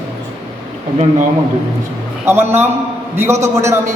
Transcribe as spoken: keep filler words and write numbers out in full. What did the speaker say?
আপনার নাম আর ডেজিগনেশন? আমার নাম, বিগত বোর্ডের আমি।